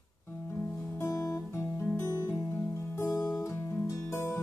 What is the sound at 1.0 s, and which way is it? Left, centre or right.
Guitar, left.